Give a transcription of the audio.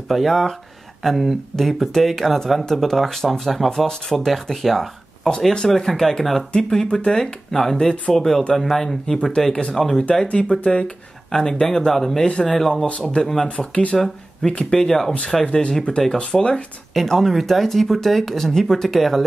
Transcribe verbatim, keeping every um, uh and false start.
Per jaar. En de hypotheek en het rentebedrag staan zeg maar vast voor dertig jaar. Als eerste wil ik gaan kijken naar het type hypotheek. Nou, in dit voorbeeld en mijn hypotheek is een annuïteitenhypotheek. En ik denk dat daar de meeste Nederlanders op dit moment voor kiezen. Wikipedia omschrijft deze hypotheek als volgt. Een annuïteitenhypotheek is een hypothecaire